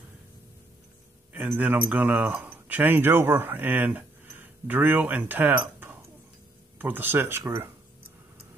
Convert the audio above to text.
And then I'm gonna change over and drill and tap for the set screw.